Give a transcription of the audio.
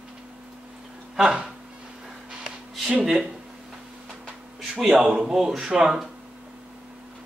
Ha. Şimdi şu yavru, bu şu an.